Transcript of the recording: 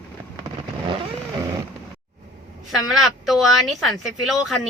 สำหรับตัว Nissan Cefiro คัน